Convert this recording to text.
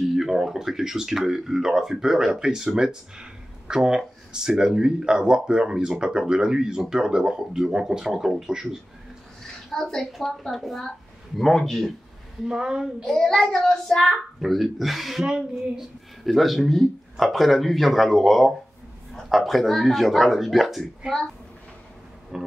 Ont rencontré quelque chose qui leur a fait peur, et après ils se mettent, quand c'est la nuit, à avoir peur. Mais ils n'ont pas peur de la nuit, ils ont peur de rencontrer encore autre chose. Ça, c'est quoi, papa? Manguier. Manguier. Et là, il y a un chat. Oui. Manguier. Et là, j'ai mis, après la nuit viendra l'aurore, après la nuit viendra la liberté.